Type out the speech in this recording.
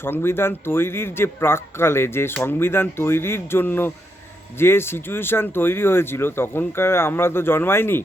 সংবিধান তৈরির যে প্রাক্কালে যে সংবিধান তৈরির জন্য যে সিচুয়েশান তৈরি হয়েছিল, তখনকার আমরা তো জন্মাইনি।